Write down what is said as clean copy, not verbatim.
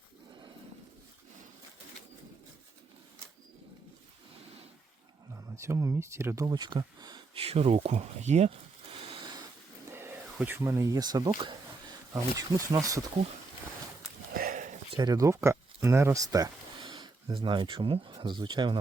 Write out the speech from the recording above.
А на цьому місці рядовочка щороку є. Хоч в мене є садок, але чомусь у нас в садку ця рядовка не росте. Не знаю чому. Зазвичай вона